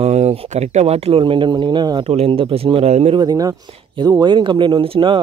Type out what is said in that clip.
கரெக்டாக water level maintain பண்ணிங்கன்னா ஆட்டோவில் எந்த பிரச்சனையும் வராது. அதுமாரி பார்த்திங்கன்னா எதுவும் ஒயரிங் கம்ப்ளைண்ட் வந்துச்சுன்னா.